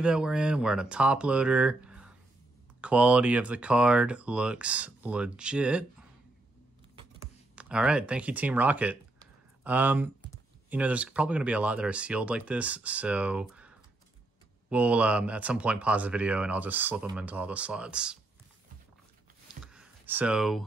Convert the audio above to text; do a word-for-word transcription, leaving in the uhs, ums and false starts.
That we're in, we're in a top loader. Quality of the card looks legit. All right, thank you, Team Rocket. Um, you know, there's probably gonna be a lot that are sealed like this, so we'll um, at some point pause the video and I'll just slip them into all the slots. So.